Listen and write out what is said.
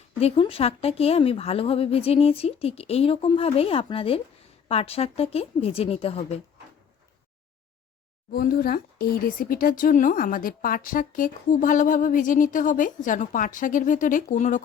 দেখুন, শাকটাকে আমি ভালোভাবে ভেজে নিয়েছি। ঠিক এই রকমভাবেই আপনাদের পাট শাকটাকে ভেজে নিতে হবে। বন্ধুরা, এই রেসিপিটার জন্য আমাদের পাট শাককে খুব ভালোভাবে ভেজে নিতে হবে, যেন পাট শাকের ভেতরে কোনো রকম